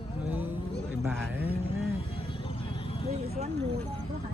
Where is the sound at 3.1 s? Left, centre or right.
Right.